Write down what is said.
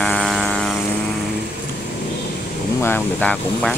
Người ta cũng bán.